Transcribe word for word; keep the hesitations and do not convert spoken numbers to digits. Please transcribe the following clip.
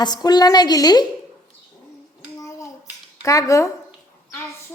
आज स्कूलला नाही गेली का ग?